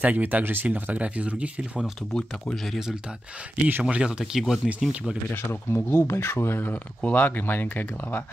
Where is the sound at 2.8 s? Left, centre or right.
Centre.